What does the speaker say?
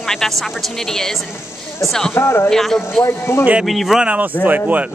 My best opportunity is, and so, yeah. Yeah, I mean, you've run almost like, what,